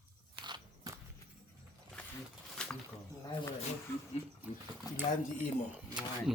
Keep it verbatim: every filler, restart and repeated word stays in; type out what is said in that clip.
กินหลายบ่ได้ กินหลายมันสิอิ่มบ่ ไม่